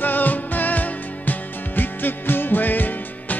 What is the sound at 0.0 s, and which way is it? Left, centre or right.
Music, left.